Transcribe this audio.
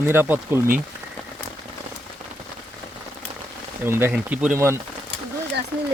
নিরাপদ কলমি। এবং দেখেন কি পরিমাণ। দুই গাছ নিলে।